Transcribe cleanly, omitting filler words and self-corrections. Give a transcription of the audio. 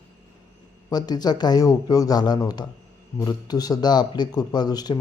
पण तिचा काही उपयोग झाला नव्हता. मृत्यूसुद्धा आपली कृपादृष्टी.